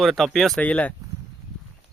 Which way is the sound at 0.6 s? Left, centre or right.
Left.